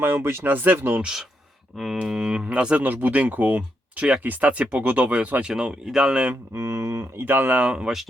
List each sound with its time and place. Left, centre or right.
0.0 s speech: right
0.4 s speech: right
2.0 s speech: centre
2.8 s speech: right
5.4 s speech: centre
6.5 s a sound: right
7.2 s speech: right
7.6 s speech: right